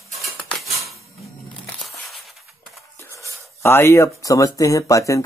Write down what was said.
आइए अब समझते हैं पाचन।